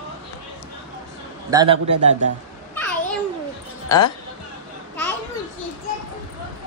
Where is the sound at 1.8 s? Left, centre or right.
Right.